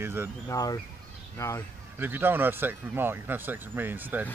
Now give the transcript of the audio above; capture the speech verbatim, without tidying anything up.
Isn't. No, no. And if you don't want to have sex with Mark, you can have sex with me instead.